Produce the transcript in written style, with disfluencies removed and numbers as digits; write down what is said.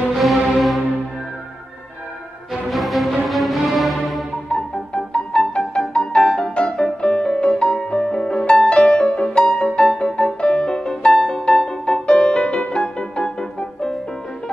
(no speech)